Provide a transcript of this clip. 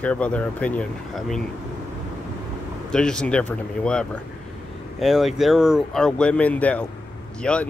Care about their opinion. I mean, they're just indifferent to me, whatever. And like, there are women that yell at